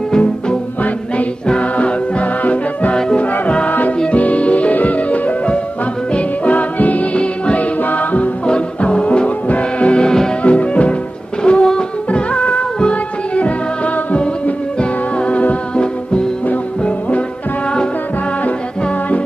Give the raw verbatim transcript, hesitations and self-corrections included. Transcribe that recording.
มุ่งมั่นในชาติศาสน์กษัตริย์พระราชินี บำเพ็ญความดีไม่หวังผลตอบแทน องค์พระวชิราวุธเจ้า ทรงโปรดเกล้าพระราชทาน